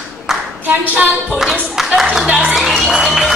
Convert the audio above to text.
Keung Chan produced 13,000 units.